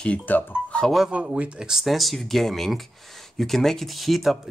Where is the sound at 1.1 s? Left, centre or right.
Right.